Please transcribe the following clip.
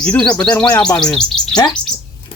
કીધું છે બધાને હોય આવવાનું એમ. હે?